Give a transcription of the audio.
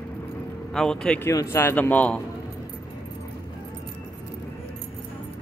I will take you inside the mall.